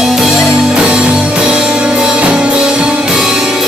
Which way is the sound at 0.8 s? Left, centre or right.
Centre.